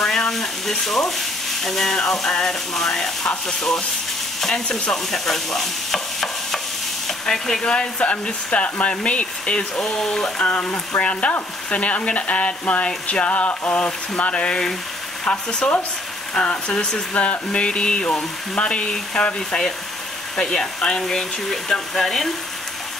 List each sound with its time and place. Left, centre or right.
0.0 s speech: centre
4.6 s stir: centre
7.1 s frying: centre; by 8.6 s left
8.6 s speech: left
9.0 s frying: left
9.8 s speech: centre
10.4 s speech: left
14.1 s frying: left
16.3 s frying: left
17.1 s speech: left
17.5 s frying: left
20.3 s speech: centre